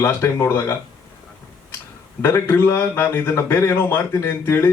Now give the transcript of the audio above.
Last time ನೋಡಿದಾಗ director ಇಲ್ಲ, ನಾನು ಇದನ್ನ ಬೇರೆ ಏನೋ ಮಾಡ್ತೀನಿ ಅಂತೇಳಿ.